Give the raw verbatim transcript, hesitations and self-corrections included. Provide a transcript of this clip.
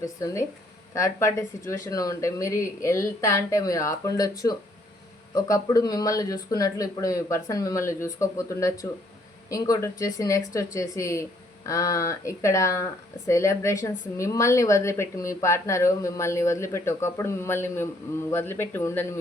అనిపిస్తుంది. Third party సిచ్యువేషన్లో ఉంటే మీరు వెళ్తా అంటే మీరు ఆపుండొచ్చు. ఒకప్పుడు మిమ్మల్ని చూసుకున్నట్లు ఇప్పుడు మీ పర్సన్ మిమ్మల్ని చూసుకోపోతుండొచ్చు. ఇంకోటి వచ్చేసి, నెక్స్ట్ వచ్చేసి ఇక్కడ సెలబ్రేషన్స్. మిమ్మల్ని వదిలిపెట్టి, మీ పార్ట్నరు మిమ్మల్ని వదిలిపెట్టి, ఒకప్పుడు మిమ్మల్ని వదిలిపెట్టి ఉండని.